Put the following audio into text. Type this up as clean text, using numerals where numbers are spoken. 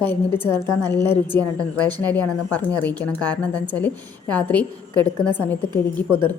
അരിഞ്ഞിട്ട് ചേർത്താൽ നല്ല രുചിയാണ് കേട്ടോ. റേഷൻ അരിയാണെന്ന് പറഞ്ഞറിയിക്കണം. കാരണം എന്താണെന്ന് വെച്ചാൽ രാത്രി കിടക്കുന്ന സമയത്ത് കഴുകി.